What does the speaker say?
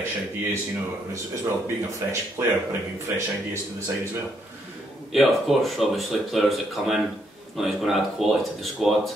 Fresh ideas, you know, as well as being a fresh player, bringing fresh ideas to the side as well. Yeah, of course, obviously players that come in, you know, he's going to add quality to the squad.